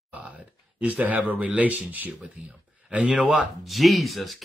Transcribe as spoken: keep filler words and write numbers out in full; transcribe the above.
is to have a relationship with him. And you know what? Jesus